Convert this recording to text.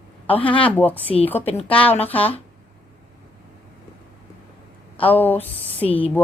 เอา5บวก4ก็เป็น9นะคะ เอา4บวก